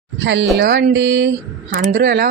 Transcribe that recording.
hello అండి, అందరూ ఎలా